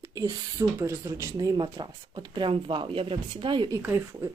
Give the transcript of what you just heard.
І супер зручний матрас. От прям вау. Я прям сідаю і кайфую.